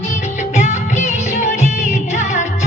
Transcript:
Dhakeshwari.